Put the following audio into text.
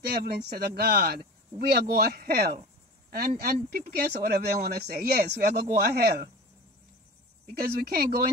Devil instead of God, we are going to hell. And people can say whatever they want to say. Yes, we are going to go to hell. Because we can't go.